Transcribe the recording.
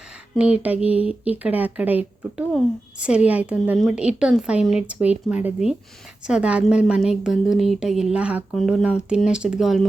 ನೀಟಾಗಿ ಈ ಕಡೆ ಆ ಕಡೆ ಇಟ್ಬಿಟ್ಟು ಸರಿ ಆಯಿತು ಅಂತ ಅಂದ್ಬಿಟ್ಟು ಇಟ್ಟು ಒಂದು 5 ಮಿನಿಟ್ಸ್ ವೆಯ್ಟ್ ಮಾಡಿದ್ವಿ. ಸೊ ಅದಾದಮೇಲೆ ಮನೆಗೆ ಬಂದು ನೀಟಾಗಿ ಎಲ್ಲ ಹಾಕ್ಕೊಂಡು ನಾವು ತಿನ್ನೋಷ್ಟೊತ್ತಿಗೆ ಆಲ್ಮೋಸ್ಟ್.